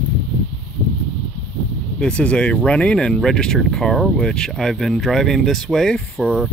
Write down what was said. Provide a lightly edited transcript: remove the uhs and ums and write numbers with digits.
This is a running and registered car, which I've been driving this way for